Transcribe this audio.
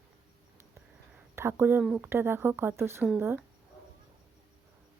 ঠাকুরের মুখটা দেখো কত সুন্দর।